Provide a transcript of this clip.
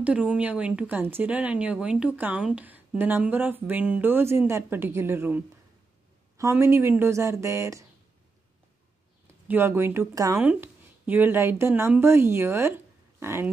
The room you are going to consider and you are going to count the number of windows in that particular room. How many windows are there? You are going to count. You will write the number here and